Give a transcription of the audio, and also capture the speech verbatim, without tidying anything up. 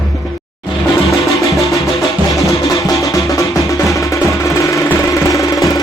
(no speech)